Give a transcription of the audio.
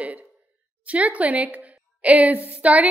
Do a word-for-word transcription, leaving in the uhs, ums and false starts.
Cheer Clinic is starting.